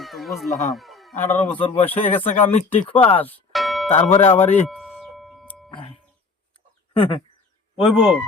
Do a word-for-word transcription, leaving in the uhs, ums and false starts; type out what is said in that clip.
তো বুঝলাম, আঠারো বছর বয়স হয়ে গেছে গা, মিষ্টি খোয়াস, তারপরে আবার ওইব।